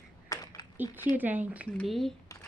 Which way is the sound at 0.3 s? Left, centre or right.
Centre.